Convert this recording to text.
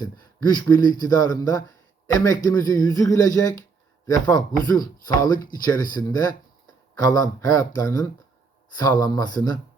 Güç birliği iktidarında emeklimizin yüzü gülecek, refah, huzur, sağlık içerisinde kalan hayatlarının sağlanmasını.